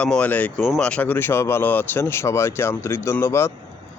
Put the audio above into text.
আসসালামু আলাইকুম। আশা করি সবাই ভালো আছেন। সবাইকে আন্তরিক ধন্যবাদ।